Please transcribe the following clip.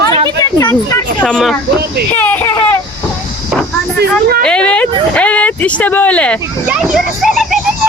Tamam. Evet, işte böyle. Ya yürüsene benimle.